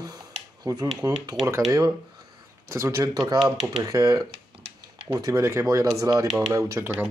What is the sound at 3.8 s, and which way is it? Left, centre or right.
Speech, right.